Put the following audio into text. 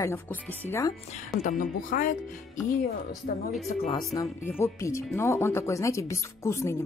Вкус киселя, он там набухает и становится классно его пить. Но он такой, знаете, безвкусный.